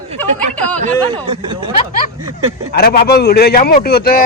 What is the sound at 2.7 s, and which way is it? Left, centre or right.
A man's voice, left.